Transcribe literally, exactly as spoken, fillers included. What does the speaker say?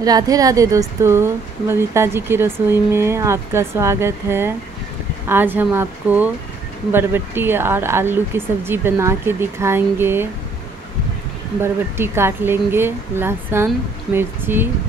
राधे राधे दोस्तों, बबीता जी की रसोई में आपका स्वागत है। आज हम आपको बरबट्टी और आलू की सब्ज़ी बना के दिखाएंगे। बरबट्टी काट लेंगे, लहसुन, मिर्ची।